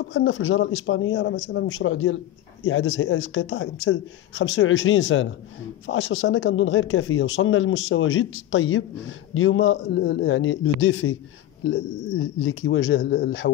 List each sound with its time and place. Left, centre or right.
0.0 s speech: left